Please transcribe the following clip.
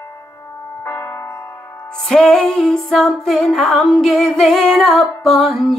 Say something, I'm giving up on